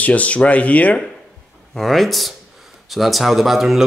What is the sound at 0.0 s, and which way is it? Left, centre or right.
Speech, left.